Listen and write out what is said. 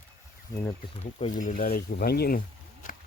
એને પછી સુકાઈ ગયેલી ડાળીથી ભાંગીને.